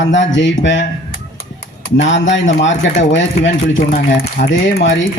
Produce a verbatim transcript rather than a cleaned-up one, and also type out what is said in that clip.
தான் ஜெயிப்பேன், நான் தான் இந்த மார்க்கெட்டை உயர்த்துவேன்னு சொல்லி சொன்னாங்க. அதே மாதிரி.